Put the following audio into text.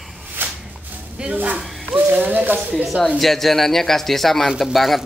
Jajanannya khas desa ini. Jajanannya khas desa, mantep banget.